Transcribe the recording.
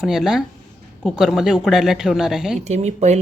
आपण याला कुकरमध्ये उकडायला ठेवणार आहे. इथे मी.